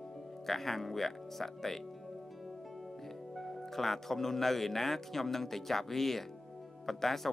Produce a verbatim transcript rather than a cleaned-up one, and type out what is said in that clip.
កហੰវសតិ ខ្លាធំនោះនៅឯណាខ្ញុំនឹងទៅចាប់វា ប៉ុន្តែសូម។